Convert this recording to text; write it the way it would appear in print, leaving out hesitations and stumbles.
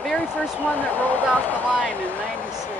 Very first one that rolled off the line in '96.